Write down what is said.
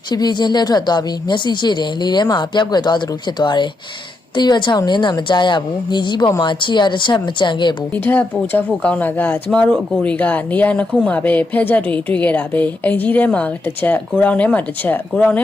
ဖြည်းဖြည်းချင်းလှည့်ထွက်သွားပြီးမျက်စိရှေ့တင်လေထဲမှာပျောက်ကွယ်သွားသလိုဖြစ်သွားတယ်။သစ်ရွက်ခြောက်နင်းသံမကြားရဘူး။မြေကြီးပေါ်မှာခြေရာတစ်ချက်မကျန်ခဲ့ဘူး။ဒီထက်ပိုကြောက်ဖို့ကောင်းတာကကျမတို့အကိုတွေကနေရာနှစ်ခုမှာပဲဖဲချပ်တွေတွေ့ခဲ့တာပဲ။အိမ်ကြီးထဲမှာတစ်ချက်၊ဂိုဒေါင်ထဲမှာတစ်ချက်၊ဂိုဒေါင်ထဲ။